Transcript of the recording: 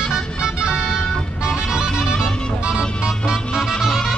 (no speech)